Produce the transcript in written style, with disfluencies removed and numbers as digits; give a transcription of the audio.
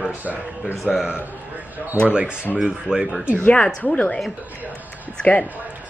For a sec. There's a more like smooth flavor to it. Yeah, totally. It's good.